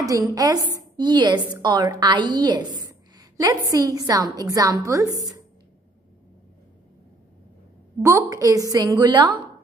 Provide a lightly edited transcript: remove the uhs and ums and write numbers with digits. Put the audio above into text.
Adding S, ES or IES. Let's see some examples. Book is singular.